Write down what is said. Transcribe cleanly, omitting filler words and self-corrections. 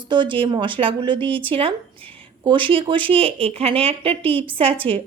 যে মশলাগুলো দিয়েছিলাম কষিয়ে কষিয়ে, এখানে একটা টিপস আছে।